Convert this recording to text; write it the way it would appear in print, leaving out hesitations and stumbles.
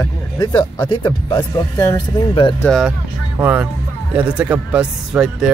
I think the bus broke down or something, but hold on. Yeah, there's like a bus right there.